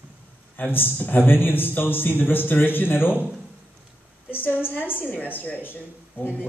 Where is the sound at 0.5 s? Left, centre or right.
Left.